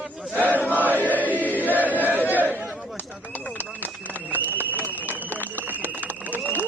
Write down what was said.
Sermayeyi yenecek. Başladı, oradan işçiler geldi.